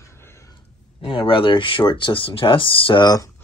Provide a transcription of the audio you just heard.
Yeah, rather short system test, so.